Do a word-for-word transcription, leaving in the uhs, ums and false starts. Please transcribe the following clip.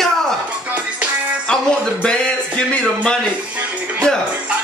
Yeah. I want the bands, give me the money. Yeah.